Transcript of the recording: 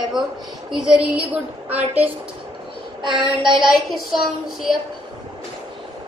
Ever. He's a really good artist and I like his songs. Yep.